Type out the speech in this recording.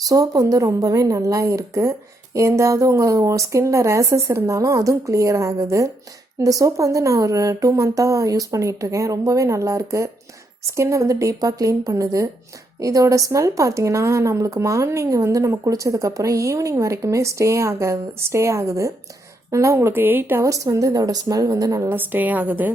Soap வந்து ரொம்பவே நல்லா இருக்குது. எந்தாவது உங்கள் ஸ்கின்ல ரேசஸ் இருந்தாலும் அதுவும் கிளியர் ஆகுது. இந்த சோப் வந்து நான் ஒரு 2 மந்த்தாக யூஸ் பண்ணிகிட்ருக்கேன். ரொம்பவே நல்லாயிருக்கு. ஸ்கின்னை வந்து டீப்பாக க்ளீன் பண்ணுது. இதோட ஸ்மெல் பார்த்தீங்கன்னா நம்மளுக்கு மார்னிங் வந்து நம்ம குளித்ததுக்கப்புறம் ஈவினிங் வரைக்குமே ஸ்டே ஆகுது. நல்லா உங்களுக்கு 8 ஹவர்ஸ் வந்து இதோட ஸ்மெல் வந்து நல்லா ஸ்டே ஆகுது.